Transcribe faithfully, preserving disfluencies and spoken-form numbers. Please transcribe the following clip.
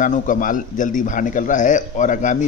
किसानों का माल जल्दी बाहर निकल रहा है और आगामी।